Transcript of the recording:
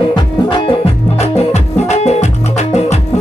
(no speech)